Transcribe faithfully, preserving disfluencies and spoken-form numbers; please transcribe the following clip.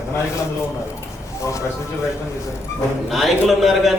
నాయకులు అందులో ఉన్నారు, వాళ్ళు ప్రశ్నించే ప్రయత్నం చేశారు. నాయకులు ఉన్నారు కానీ.